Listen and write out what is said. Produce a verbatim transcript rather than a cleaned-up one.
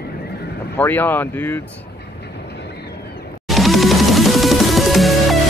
And party on, dudes.